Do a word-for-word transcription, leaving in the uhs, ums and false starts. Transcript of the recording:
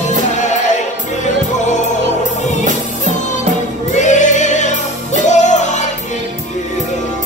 Like before. Real, for I can feel.